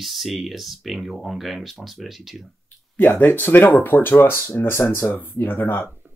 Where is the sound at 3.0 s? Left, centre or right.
Left.